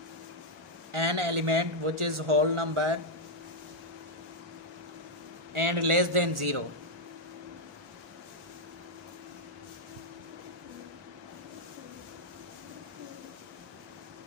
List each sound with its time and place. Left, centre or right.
0.9 s a man's voice: right
5.5 s a man's voice: right